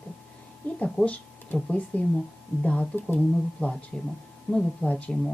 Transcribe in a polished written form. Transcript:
І також прописуємо дату, коли ми виплачуємо. Ми виплачуємо.